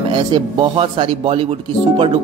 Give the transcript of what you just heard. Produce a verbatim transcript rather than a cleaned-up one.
ऐसे बहुत सारी बॉलीवुड की सुपर डुपर।